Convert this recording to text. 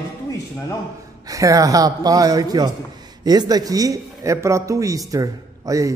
Twist, não é não? É, rapaz, olha aqui, ó. Esse daqui é pra Twister. Olha aí.